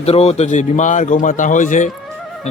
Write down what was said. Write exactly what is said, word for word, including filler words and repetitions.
મિત્રો, તો જે બીમાર ગૌમાતા હોય છે.